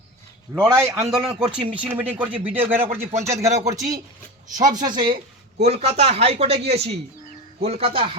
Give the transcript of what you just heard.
লড়াই আন্দোলন করছি, মিছিল মিটিং করছি, বিডিও ঘেরাও করছি, পঞ্চায়েত ঘেরাও করছি। সবশেষে কলকাতা হাইকোর্টে গিয়েছি। কলকাতা।